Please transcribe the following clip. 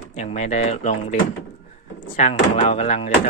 ยังไม่ได้ลงริม ช่างของเรากำลังจะ